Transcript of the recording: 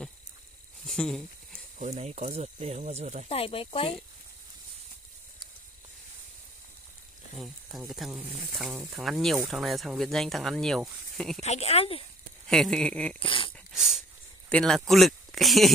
Hồi nãy có ruột, bây giờ không có ruột rồi. Tải máy quay. Thằng ăn nhiều, thằng này thằng biệt danh thằng ăn nhiều. Thằng ăn. Tên là Cu Lực.